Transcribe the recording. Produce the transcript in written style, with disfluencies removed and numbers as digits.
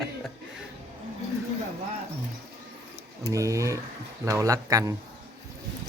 แบบว่า อันนี้เรารักกัน